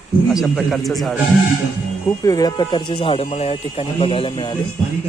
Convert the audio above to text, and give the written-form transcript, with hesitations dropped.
अशा प्रकारचं झाड आहे. खूप वेगळ्या प्रकारचे झाडं मला या ठिकाणी बघायला मिळाली.